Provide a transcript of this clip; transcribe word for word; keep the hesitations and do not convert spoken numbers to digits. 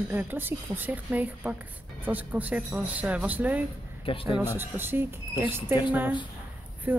Een klassiek concert meegepakt. Het was, het concert was, uh, was leuk. Kerstthema. Het was dus klassiek, kerstthema. Veel.